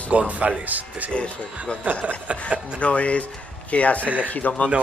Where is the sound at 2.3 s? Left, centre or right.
Right.